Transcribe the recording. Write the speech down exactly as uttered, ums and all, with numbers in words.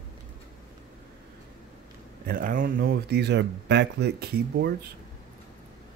And I don't know if these are backlit keyboards.